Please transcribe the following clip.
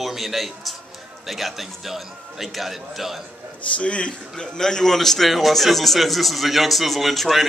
Me and they got things done. They got it done. See, now you understand why Sizzle says this is a young Sizzle in training.